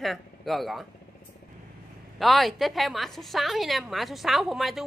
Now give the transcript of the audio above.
Ha. Rồi rõ. Rồi tiếp theo mã số 6 nha anh em, mã số 6 phô mai Tú.